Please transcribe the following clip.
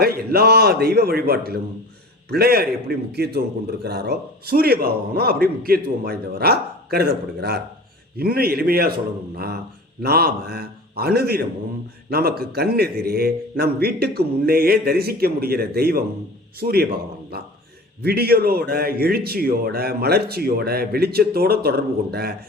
எல்லா தெய்வ வழிபாட்டிலும் பிள்ளையார் எப்படி முக்கியத்துவம் கொண்டிருக்கிறாரோ சூரிய பகவானும் அப்படி முக்கியத்துவம் வாய்ந்தவராக கருதப்படுகிறார். இன்னும் எளிமையாக சொல்லணும்னா, நாம் அனுதினமும் நமக்கு கண்ணெதிரே நம் வீட்டுக்கு முன்னேயே தரிசிக்க முடிகிற தெய்வம் சூரிய பகவான் தான். விடியலோட, எழுச்சியோட, மலர்ச்சியோட, வெளிச்சத்தோட தொடர்பு கொண்ட